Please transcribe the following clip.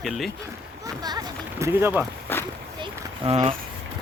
গেলি এদিকে যাবা?